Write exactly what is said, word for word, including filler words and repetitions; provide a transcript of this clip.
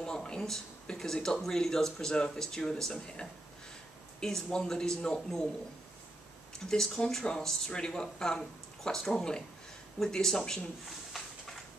Mind, because it really does preserve this dualism here, is one that is not normal. This contrasts really well, um, quite strongly with the assumption.